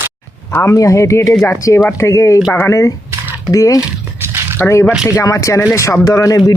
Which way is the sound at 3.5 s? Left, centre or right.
Left.